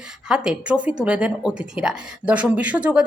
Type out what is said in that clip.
হাতে ট্রফি তুলে দেন অতিথিরা। দশম বিশ্ব যোগা।